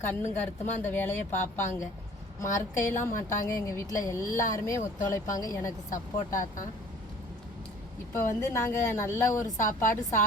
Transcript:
கண்ணும் கருத்துமாக அந்த வேலையை பார்ப்பாங்க. மறுக்கையெல்லாம் மாட்டாங்க. எங்கள் வீட்டில் எல்லாருமே ஒத்துழைப்பாங்க, எனக்கு சப்போர்ட்டாக தான். இப்போ வந்து நாங்கள் நல்ல ஒரு சாப்பாடு.